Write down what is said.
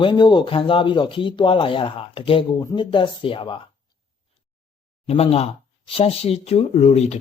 ကွင်းမျိုးကိုခံစားပြီးတော့ခီးသွားလာရတာဟာတကယ်ကိုနှစ်သက်စရာပါ။နံပါတ်5ရှန်ရှီကျူရိုရီ။